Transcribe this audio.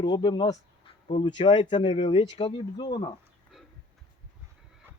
Робимо, у нас виходить невеличка віп-зона.